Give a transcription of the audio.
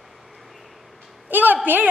因为别人。